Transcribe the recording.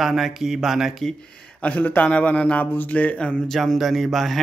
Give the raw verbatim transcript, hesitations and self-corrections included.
টানা কি বানা কি। আসলে টানা বানা না বুঝলে জামদানি বা।